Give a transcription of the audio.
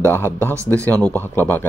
17,295ක් ලබා.